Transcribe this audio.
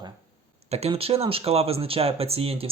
Таким чином, шкала визначає пацієнтів.